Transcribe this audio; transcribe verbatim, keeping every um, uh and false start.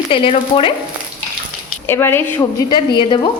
তেলের ওপরে। এবার এই সবজিটা দিয়ে দেবো।